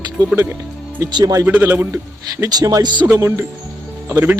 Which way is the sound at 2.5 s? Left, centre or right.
Right.